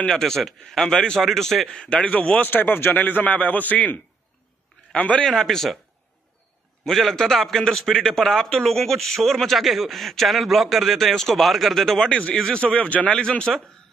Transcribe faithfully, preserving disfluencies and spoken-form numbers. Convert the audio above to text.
जाते sir. I am very sorry to say that is the worst type of journalism I have ever seen. I am very unhappy sir. मुझे लगता था आपके अंदर spirit है, पर आप तो लोगों को शोर मचा के चैनल ब्लॉक कर देते हैं, उसको बाहर कर देते हैं। What is is this way of journalism sir?